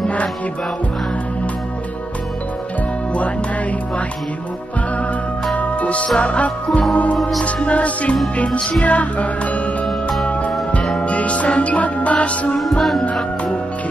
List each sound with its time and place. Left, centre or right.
0.0 s music: left
5.6 s music: left
7.2 s music: centre
7.4 s music: left
8.5 s music: left
8.8 s music: left